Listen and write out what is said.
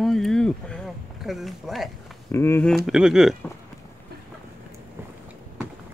You? Because it's black. Mm-hmm. It look good.